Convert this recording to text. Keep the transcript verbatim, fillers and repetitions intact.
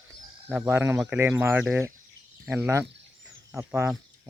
இந்த பாருங்கள் மக்களே, மாடு எல்லாம் அப்பா.